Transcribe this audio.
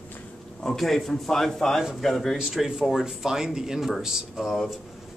Okay, from 5-5, I've got a very straightforward find the inverse of